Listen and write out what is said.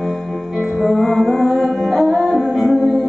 Call up every.